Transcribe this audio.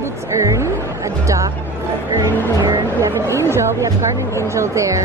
It's urn, a duck urn here. We have an angel. We have guardian angel there.